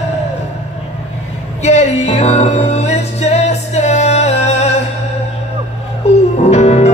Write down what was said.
Yeah, you is just a ooh.